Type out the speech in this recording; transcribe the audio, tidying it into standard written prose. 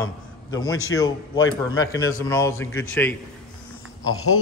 The windshield wiper mechanism and all is in good shape. A whole